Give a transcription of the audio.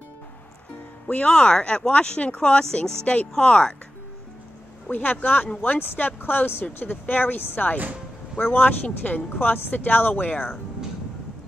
We are at Washington Crossing State Park. We have gotten one step closer to the ferry site where Washington crossed the Delaware.